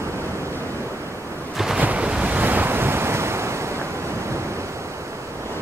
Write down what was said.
(no speech)